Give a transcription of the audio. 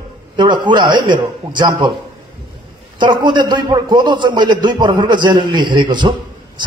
एउटा कुरा है मेरो इक्जाम्पल। तर कोदो चाहिँ मैले दुई प्रकारको जेनरली हेरेको छु।